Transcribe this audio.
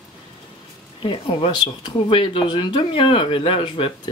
Et on va se retrouver dans une demi-heure. Et là, je vais peut-être